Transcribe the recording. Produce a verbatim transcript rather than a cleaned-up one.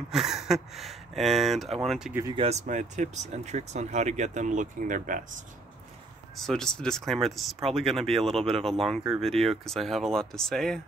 And I wanted to give you guys my tips and tricks on how to get them looking their best. So just a disclaimer, this is probably gonna be a little bit of a longer video because I have a lot to say.